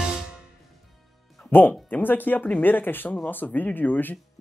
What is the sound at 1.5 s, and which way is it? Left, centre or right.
Speech, left.